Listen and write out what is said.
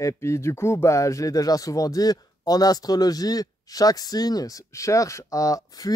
Et puis du coup, bah, je l'ai déjà souvent dit, en astrologie, chaque signe cherche à fuir.